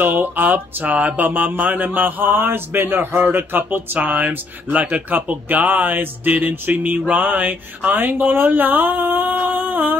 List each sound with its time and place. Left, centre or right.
0.0 s speech: right